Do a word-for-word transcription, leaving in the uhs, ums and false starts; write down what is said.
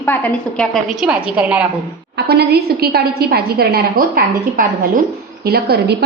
पात आणि सुक्या कर्दीची भाजी करणार आहोत. आपण आज ही सुकी काडीची भाजी करणार आहोत, कांद्याची पात घालून. हिला कर्दी पण.